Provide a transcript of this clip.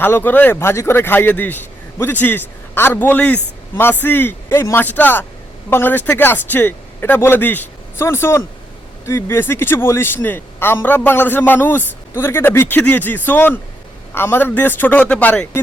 ভালো করে ভাজি করে খাইয়ে দিস, বুঝেছিস? আর বলিস মাসি এই মাছটা বাংলাদেশ থেকে আসছে, এটা বলে দিস। শোন শোন, তুই বেশি কিছু বলিস নে, আমরা বাংলাদেশের মানুষ, তোদেরকে এটা ভিক্ষে দিয়েছি। শোন, আমাদের দেশ ছোট হতে পারে।